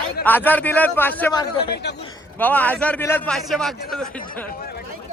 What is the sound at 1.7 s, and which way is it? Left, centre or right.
Speech, left.